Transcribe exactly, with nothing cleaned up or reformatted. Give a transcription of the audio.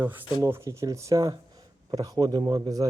Встановки кільця проходимо обов'язково.